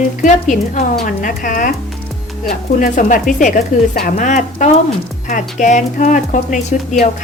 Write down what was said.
เคลือบหินอ่อนนะคะ คุณสมบัติพิเศษก็คือสามารถต้มผัดแกงทอดครบในชุดเดียว